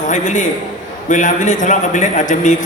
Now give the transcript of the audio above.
ขอให้วิลลี่ เวลาวิลลี่ทะเลาะกับพี่เล็กอาจจะมี